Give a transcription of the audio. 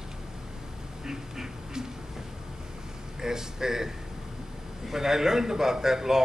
When I learned about that law.